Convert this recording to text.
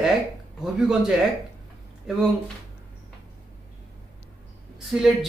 1, হবিগঞ্জে 1 এবং সিলেট।